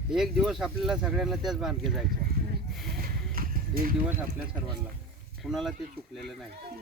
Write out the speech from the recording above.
एक दिवस आपल्याला सगळ्यांना त्याच मार्गे जायचं आहे. एक दिवस आपल्या सर्वांना, कुणाला ते चुकलेलं नाही.